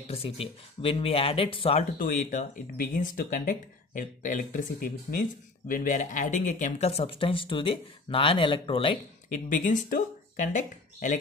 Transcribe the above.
Electricity. When we added salt to it, it begins to conduct electricity, which means when we are adding a chemical substance to the non-electrolyte, it begins to conduct.